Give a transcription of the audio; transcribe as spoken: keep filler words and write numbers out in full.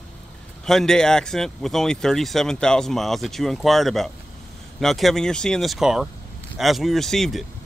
Hyundai Accent with only thirty-seven thousand miles that you inquired about. Now, Kevin, you're seeing this car as we received it.